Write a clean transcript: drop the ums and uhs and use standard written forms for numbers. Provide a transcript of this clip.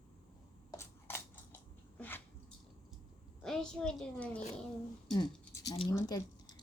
ไม่ช่วยดึงอันนี้ อันนี้มันจะ